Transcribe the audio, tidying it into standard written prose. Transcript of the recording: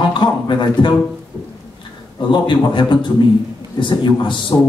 Hong Kong, when I tell a lot of people what happened to me, they said, you are so